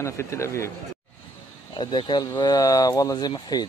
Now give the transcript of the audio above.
هنا في تل أبيب. هذا كلب والله زي محيد.